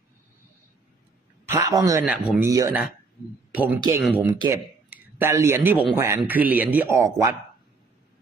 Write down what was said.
พระพ่อเงินน่ะผมมีเยอะนะ ผมเก่งผมเก็บแต่เหรียญที่ผมแขวนคือเหรียญที่ออกวัด